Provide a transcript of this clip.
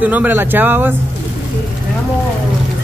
¿Tu nombre la chava vos? Me llamo.